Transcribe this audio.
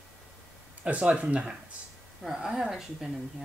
Aside from the hats. Right, I have actually been in here.